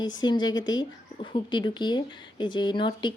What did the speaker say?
এই সেম জায়গাতেই হুকটি ঢুকিয়ে এই যে নটটি।